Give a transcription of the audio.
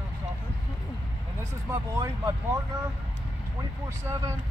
And this is my boy, my partner, 24/7.